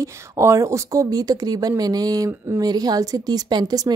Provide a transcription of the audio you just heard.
और उसको भी तकरीबन मैंने मेरे ख्याल से 30-35 मिनट।